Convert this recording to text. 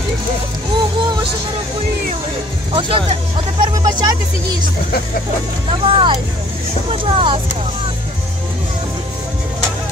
Ого, ви що наробили? От тепер вибачайтеся і їжте. Давай, ну, будь ласка.